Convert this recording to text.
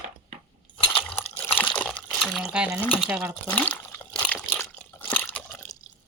ఈ వంకాయలన్నీ మంచిగా కడుక్కొని.